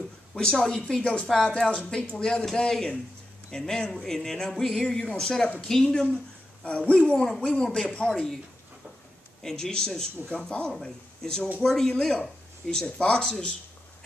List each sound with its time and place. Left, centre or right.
0.3 s a woman's voice: centre
0.8 s speech: centre
6.6 s speech: left
7.2 s speech: centre
9.4 s speech: centre
12.8 s speech: left